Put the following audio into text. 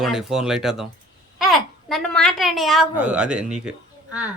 Phone light వేద్దాం. నన్ను మాట్లాడండి ఆగు. అదే నీకే.